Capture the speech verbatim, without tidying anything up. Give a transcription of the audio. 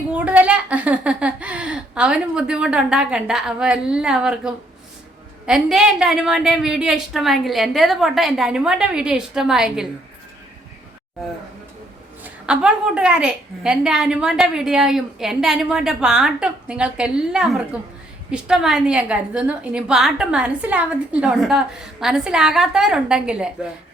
കൂടുതൽ അവനും ബുദ്ധിമുട്ടുണ്ടാക്കണ്ട. അപ്പോൾ എല്ലാവർക്കും എന്റെ എന്റെ അനുമോന്റെയും വീഡിയോ ഇഷ്ടമായെങ്കിൽ, എന്റേത് പോട്ടെ, എന്റെ അനുമോന്റെ വീഡിയോ ഇഷ്ടമായെങ്കിൽ, അപ്പോൾ കൂട്ടുകാരെ, എന്റെ അനുമോന്റെ വീഡിയോയും എന്റെ അനുമോന്റെ പാട്ടും നിങ്ങൾക്കെല്ലാവർക്കും ഇഷ്ടമായെന്ന് ഞാൻ കരുതുന്നു. ഇനി പാട്ട് മനസ്സിലാവത്തില്ലുണ്ടോ, മനസ്സിലാകാത്തവരുണ്ടെങ്കിൽ.